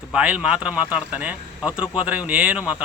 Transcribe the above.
ಬಾಯಲ್ಲಿ ಮಾತ್ರ ಮಾತಾಡ್ತಾನೆ, ಹತ್ರಕ್ಕೆ ಹೋದ್ರೆ ಇವನೇನು ಮಾತಾಡ.